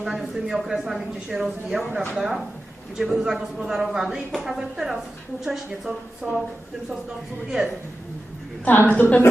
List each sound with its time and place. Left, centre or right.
0.0 s a woman's voice: centre
8.6 s a woman's voice: left